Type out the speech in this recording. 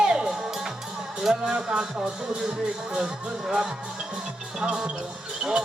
และแล้วการต่อสู้ที่ได้เกิดขึ้นครับ เอา โอ้